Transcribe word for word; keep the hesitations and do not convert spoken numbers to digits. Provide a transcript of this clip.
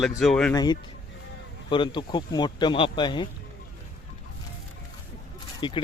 जवळ नाहीत, परंतु खूप मोठं माप आहे इकडे.